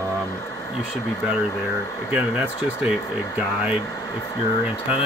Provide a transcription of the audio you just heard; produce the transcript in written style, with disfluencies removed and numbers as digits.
You should be better there. Again, that's just a guide. If your antenna